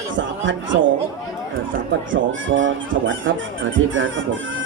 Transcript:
3,200 3,200พรสวรรค์ครับทีมงานครับผม